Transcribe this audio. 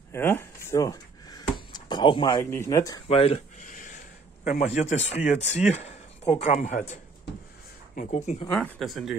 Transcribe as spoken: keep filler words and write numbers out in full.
Ja, so. Braucht man eigentlich nicht, weil wenn man hier das Free Ziehprogramm hat. Mal gucken, ah, das sind die.